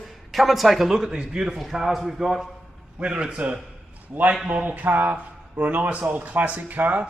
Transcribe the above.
Come and take a look at these beautiful cars we've got, whether it's a late model car or a nice old classic car.